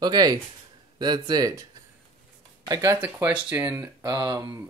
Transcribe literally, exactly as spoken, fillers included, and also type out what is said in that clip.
Okay, that's it. I got the question, um,